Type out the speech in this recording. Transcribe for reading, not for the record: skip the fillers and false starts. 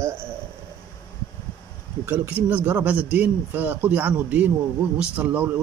وكانوا كتير من الناس جرب هذا الدين فقضي عنه الدين ووسط.